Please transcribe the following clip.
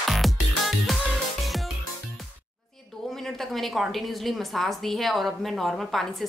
ये 2 मिनट तक मैंने कॉन्टिन्यूसली मसाज दी है और अब मैं नॉर्मल पानी से